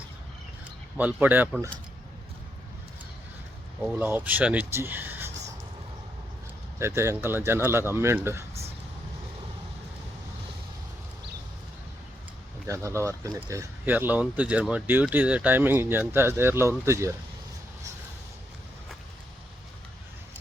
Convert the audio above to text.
ಮಲ್ಪಡೆ ಆಪುಂಡು. ಅವುಲ ಆಪ್ಷನ್ ಇಜ್ಜಿ. ಐತೆ ಎಂಕಲ್ನ ಜನಲ ಕಮ್ಮಿ ಉಂಡು. ಜನಲ ಬರ್ಪಿನೈತೆ ಏರ್ಲ ಉಂತುಜೆರ್. ಡ್ಯೂಟಿ ಟೈಮಿಂಗ್ ಇಜ್ಜಿ ಅಂತ ಏರ್ಲ ಉಂತುಜೆರ್.